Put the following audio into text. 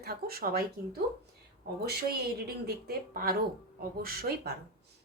থাকো সবাই কিন্তু অবশ্যই এই রিডিং দেখতে পারো, অবশ্যই পারো।